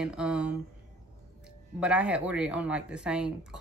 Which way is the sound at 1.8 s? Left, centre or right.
Centre.